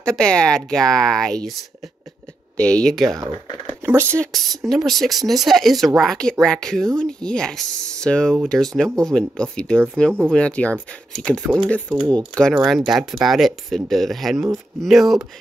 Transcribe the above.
The bad guys. There you go. Number six, and this is Rocket Raccoon. Yes, so there's no movement. Let's see, there's no movement at the arms. So you can swing this little gun around. That's about it. So does the head move? Nope.